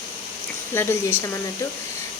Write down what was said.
లడ్డూలు చేసినాం అన్నట్టు.